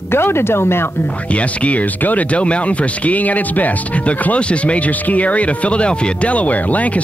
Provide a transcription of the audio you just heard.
Go to Doe Mountain. Yes, skiers, go to Doe Mountain for skiing at its best. The closest major ski area to Philadelphia, Delaware, Lancaster.